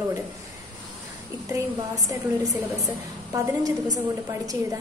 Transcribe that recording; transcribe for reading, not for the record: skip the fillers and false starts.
ഇത്രയും വാസ്റ്റായിട്ടുള്ളൊരു സിലബസ് 15 ദിവസം കൊണ്ട് പഠിച്ചെഴുതാൻ.